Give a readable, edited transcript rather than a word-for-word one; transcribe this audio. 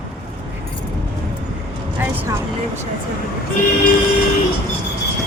আর সামনে বসে আছে আমাদের।